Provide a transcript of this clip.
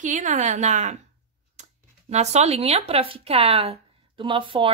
Aqui na solinha pra ficar de uma forma.